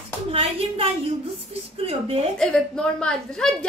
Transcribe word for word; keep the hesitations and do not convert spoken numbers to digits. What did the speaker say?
Aşkım her yerinden yıldız fışkırıyor be. Evet, normaldir. Hadi.